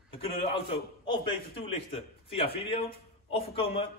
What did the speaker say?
Dan kunnen we de auto of beter toelichten via video, of we komen